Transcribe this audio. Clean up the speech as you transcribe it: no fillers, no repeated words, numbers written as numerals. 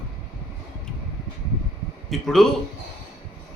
ఇప్పుడు.